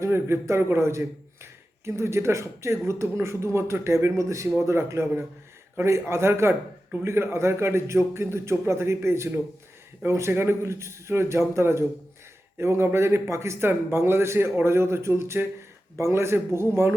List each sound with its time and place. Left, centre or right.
0.0 s a man's voice: right